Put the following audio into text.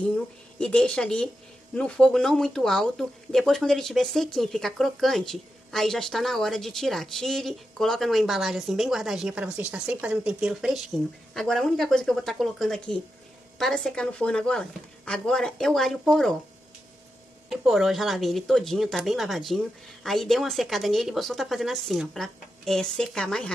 E deixa ali no fogo não muito alto. Depois, quando ele estiver sequinho, ficar crocante, aí já está na hora de tirar. Tire, coloca numa embalagem assim bem guardadinha para você estar sempre fazendo tempero fresquinho. Agora, a única coisa que eu vou estar colocando aqui para secar no forno agora é o alho poró. O alho poró, já lavei ele todinho, tá bem lavadinho. Aí dei uma secada nele e vou só tá fazendo assim, ó, pra secar mais rápido.